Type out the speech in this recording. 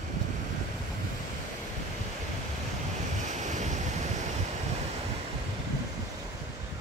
(no speech)